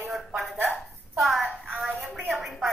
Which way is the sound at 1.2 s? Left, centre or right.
Centre.